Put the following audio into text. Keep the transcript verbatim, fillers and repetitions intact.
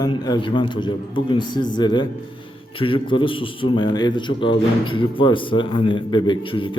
Ben Ercüment Hoca. Bugün sizlere çocukları susturma, yani evde çok ağlayan çocuk varsa, hani bebek çocuk.